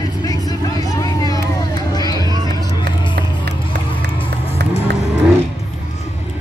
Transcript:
Make some noise right now.